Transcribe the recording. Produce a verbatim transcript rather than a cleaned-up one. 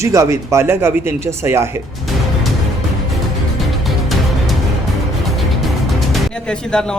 गावित, बाल्या गावित यांच्या सह्या आहेत. तहसीलदार.